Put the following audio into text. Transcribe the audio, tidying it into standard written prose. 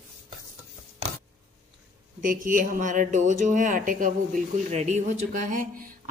देखिए हमारा डो जो है आटे का वो बिल्कुल रेडी हो चुका है।